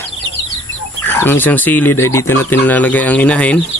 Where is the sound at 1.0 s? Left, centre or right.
Centre.